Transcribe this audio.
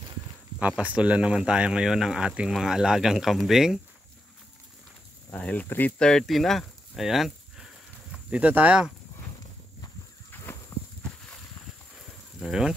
Papastulan naman tayo ngayon ng ating mga alagang kambing. Dahil 3:30 na. Ayan. Dito tayo. Ayun.